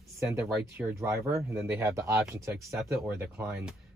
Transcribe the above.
Send it right to your driver, and then they have the option to accept it or decline.